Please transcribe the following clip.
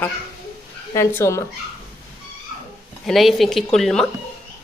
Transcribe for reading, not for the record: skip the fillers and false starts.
هانتوما هنايا فين كيكون الماء.